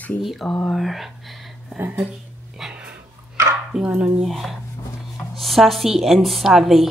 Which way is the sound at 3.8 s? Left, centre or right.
Right.